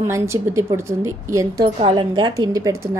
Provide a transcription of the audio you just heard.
మంచి బుద్ధి పుడుతుంది. ఎంతో కాలంగా తిండి పెడుతున్నారు.